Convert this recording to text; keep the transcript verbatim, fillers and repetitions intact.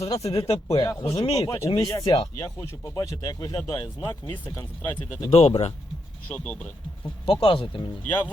Концентрації Д Т П. Я хочу Розумієте? У побачити, як- місцях. Я хочу побачити, як виглядає знак місця концентрації Д Т П. Добре. Що добре? Показуйте мені. Я.